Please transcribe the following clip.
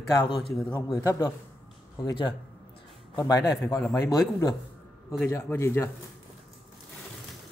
Cao thôi chứ người ta không người thấp đâu. Ok chưa? Con máy này phải gọi là máy mới cũng được. Ok chưa? Bác nhìn chưa?